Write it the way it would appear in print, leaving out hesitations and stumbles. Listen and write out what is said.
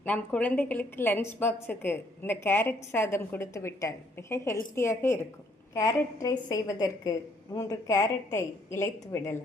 நம் குழந்தைகளுக்கு லஞ்ச் பாக்ஸுக்கு இந்த கேரட் சாதம் கொடுத்து விட்டால் மிக ஹெல்த்தியாக இருக்கும். கேரட் ரைஸ் செய்வதற்கு 3 கேரட்டை இழைத்து விடலாம்.